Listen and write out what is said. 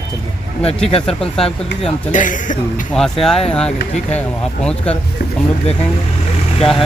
चलिए, नहीं ठीक है, सरपंच साहब को लीजिए, हम चलेंगे। वहाँ से आए, यहाँ के ठीक है, वहाँ पहुँच कर हम लोग देखेंगे क्या है।